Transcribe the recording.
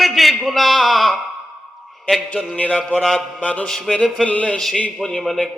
যে গুনাহ, একজন নিরাপরাধ মানুষ মেরে ফেললে সেই পরিমাণে।